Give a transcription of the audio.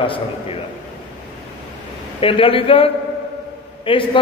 La santidad. En realidad, esta